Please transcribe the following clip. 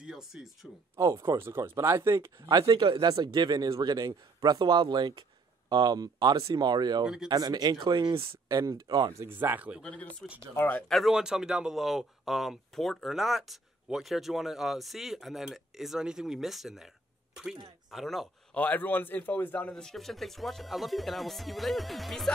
DLCs too. Oh, of course, of course. But I think that's a given is we're getting Breath of the Wild Link, Odyssey Mario, and then Inklings and Arms. Exactly. We're gonna get a Switch generation. All right, everyone tell me down below, port or not, what character you want to see, and then is there anything we missed in there? Tweet me. I don't know. Everyone's info is down in the description. Thanks for watching. I love you, and I will see you later. Peace out.